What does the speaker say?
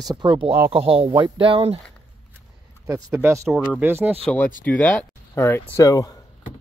Isopropyl alcohol wipe down. That's the best order of business, so let's do that. All right, so